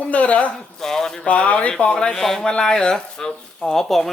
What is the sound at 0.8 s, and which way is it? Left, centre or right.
Speech, centre.